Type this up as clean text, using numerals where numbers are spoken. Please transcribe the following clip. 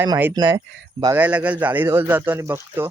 काय माहीत नाही, बघायला लागेल. जाळीजवळ जातो आणि बघतो.